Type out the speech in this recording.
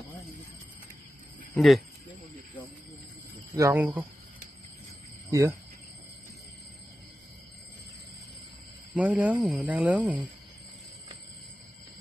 Cái gì? Gông không? Gì vậy? Mới lớn rồi, đang lớn rồi.